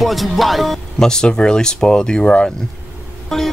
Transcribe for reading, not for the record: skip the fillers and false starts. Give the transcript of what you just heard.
Must have really spoiled you rotten.